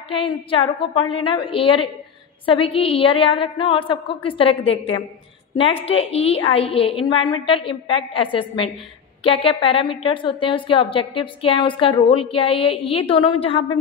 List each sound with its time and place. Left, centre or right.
0.1 s a woman's voice: centre